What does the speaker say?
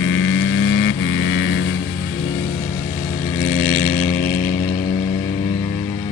(no speech)